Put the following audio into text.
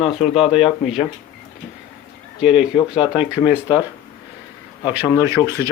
Sonra daha da yakmayacağım. Gerek yok. Zaten kümes dar. Akşamları çok sıcak.